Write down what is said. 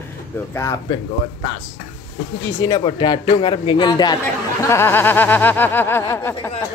Lho kabeh nggo tas. Iki isine apa dadung arep nggih ngendat.